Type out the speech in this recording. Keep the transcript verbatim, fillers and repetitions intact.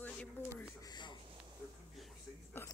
Anymore.